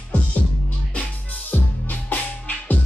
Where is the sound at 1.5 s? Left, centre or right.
Left.